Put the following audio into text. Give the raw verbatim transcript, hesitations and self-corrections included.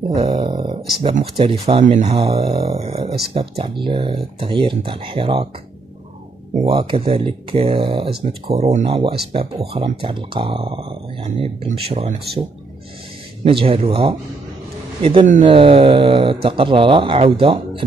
أسباب مختلفة، منها أسباب تاع التغيير نتاع الحراك، وكذلك أزمة كورونا، وأسباب أخرى متعلقة يعني بالمشروع نفسه نجهلها. إذن تقرر عودة.